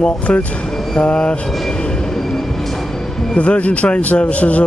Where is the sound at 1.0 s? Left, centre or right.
Left.